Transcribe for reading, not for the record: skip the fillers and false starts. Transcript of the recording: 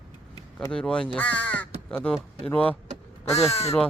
까도 이리 와 이제. 까도 이리 와. 까도 이리 와.